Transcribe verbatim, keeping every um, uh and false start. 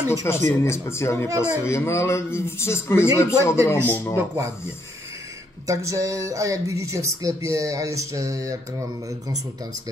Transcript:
To też nie, niespecjalnie no, pasuje, no ale wszystko jest lepsze od romu. No. Dokładnie. Także, a jak widzicie w sklepie, a jeszcze jak mam konsultant w sklepie,